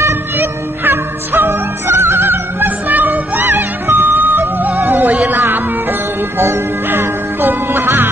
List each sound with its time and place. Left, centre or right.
0.4 s music: right